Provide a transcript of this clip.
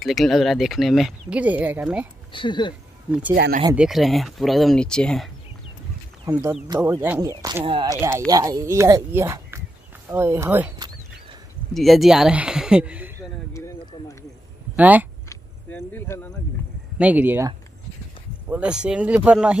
लेकिन लग रहा है देखने में। गिर जाएगा क्या? मैं नीचे जाना है, देख रहे हैं पूरा एकदम नीचे है। हम तो दौड़ जाएंगे। या या या या ओए होए, जीजा जी आ रहे हैं। हैं? नहीं गिरिएगा, बोले सैंडल पर नहीं।